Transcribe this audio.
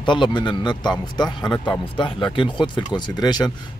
طلب مننا نقطع مفتاح، هنقطع مفتاح، لكن خد في ال consideration.